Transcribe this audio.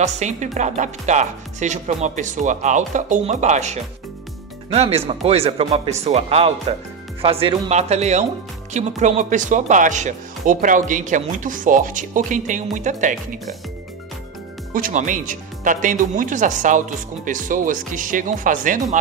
Dá sempre para adaptar, seja para uma pessoa alta ou uma baixa. Não é a mesma coisa para uma pessoa alta fazer um mata-leão que para uma pessoa baixa, ou para alguém que é muito forte ou quem tem muita técnica. Ultimamente, está tendo muitos assaltos com pessoas que chegam fazendo.